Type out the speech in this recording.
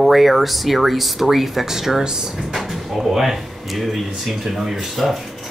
Rare Series 3 fixtures. Oh boy, you seem to know your stuff.